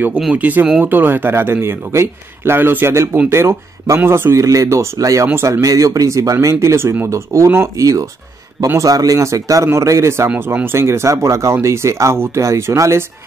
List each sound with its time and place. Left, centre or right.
0.3 s a man's voice: centre; by 13.0 s right